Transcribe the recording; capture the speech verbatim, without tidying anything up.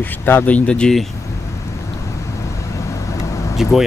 Estado ainda de, de Goiás.